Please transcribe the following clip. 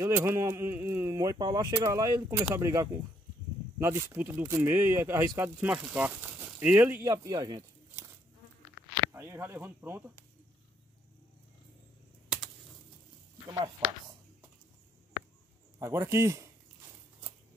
Eu levando um mói pra lá, chegar lá e ele começar a brigar na disputa do comer e é arriscado de se machucar. Ele e a gente. Aí eu já levando pronta, fica mais fácil. Agora que